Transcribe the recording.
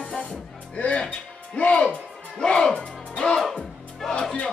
É, uou, uou, uou. Aqui, ó.